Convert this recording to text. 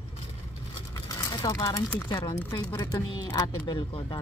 Ito parang chicharon. Favorite to ni Ate Bel ko.